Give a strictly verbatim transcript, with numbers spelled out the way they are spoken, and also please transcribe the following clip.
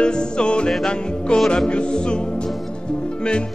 Sole ed ancora più su, mentre